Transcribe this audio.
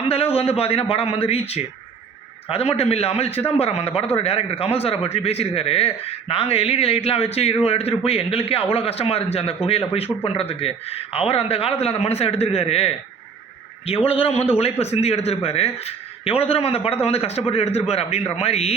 அந்த அளவுக்கு வந்து பார்த்தீங்கன்னா படம் வந்து ரீச். அது மட்டும் இல்லாமல் சிதம்பரம் அந்த படத்தோட டேரக்டர் கமல் சாரை பற்றி பேசியிருக்காரு. நாங்கள் எல்இடி லைட்லாம் வச்சு எடுத்துகிட்டு போய் எங்களுக்கே அவ்வளோ கஷ்டமாக இருந்துச்சு அந்த குகையில் போய் ஷூட் பண்ணுறதுக்கு. அவர் அந்த காலத்தில் அந்த மனுஷன் எடுத்திருக்காரு. எவ்வளோ தூரம் வந்து உழைப்பை சிந்தி எடுத்திருப்பாரு, எவ்வளோ தூரம் அந்த படத்தை வந்து கஷ்டப்பட்டு எடுத்திருப்பார் அப்படின்ற மாதிரி.